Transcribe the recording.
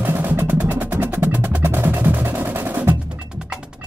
(no speech)